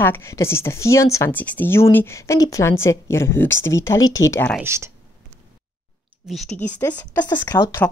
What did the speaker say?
Das ist der 24. Juni, wenn die Pflanze ihre höchste Vitalität erreicht. Wichtig ist es, dass das Kraut trocken